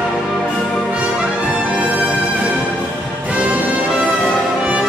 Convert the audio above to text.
(no speech)